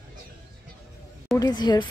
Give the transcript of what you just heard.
Food is here.